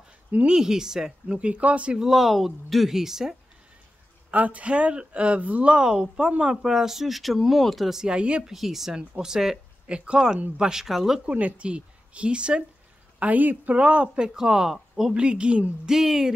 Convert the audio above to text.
një hise, nuk i ka si vllau dy hise, atëherë vllau pa marrë parasysh që motrës ja jep hisen, ose e ka në bashkallëkun e tij hisen, ai prapë e ka obligim deri.